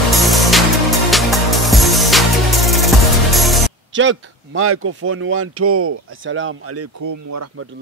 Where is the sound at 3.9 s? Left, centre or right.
Right.